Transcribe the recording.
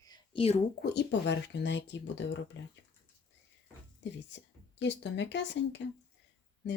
І руку, і поверхню, на якій буде виробляти. Дивіться, тісто м'якесеньке. Не